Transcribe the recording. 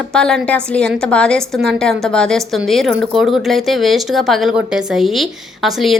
చెప్పాలంటే అసలు ఎంత బాధేస్తుందంటే అంత బాధేస్తుంది. 2 కోడిగుడ్లు అయితే వేస్ట్గా పగలగొట్టేశాయి. అసలు.